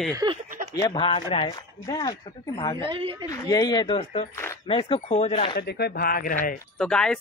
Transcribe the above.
ये भाग रहा है, इधर आप छोटू क्यों भाग रहा है? यही है दोस्तों, मैं इसको खोज रहा था, देखो ये भाग रहा है। तो गाइस।